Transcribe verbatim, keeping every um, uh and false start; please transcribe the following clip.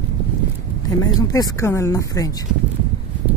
Tem mais um pescando ali na frente.